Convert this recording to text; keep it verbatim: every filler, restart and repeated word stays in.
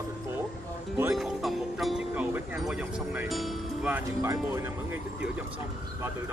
Thành phố với khoảng tầm một trăm chiếc cầu bắc ngang qua dòng sông này và những bãi bồi nằm ở ngay chính giữa dòng sông, và từ đó.